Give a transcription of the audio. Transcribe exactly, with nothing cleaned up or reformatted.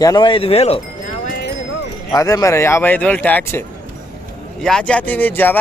ఎనభై ఐదు వేలు. అదే మరి, యాభై ఐదు వేలు ట్యాక్స్. యా జాతివి? జవా.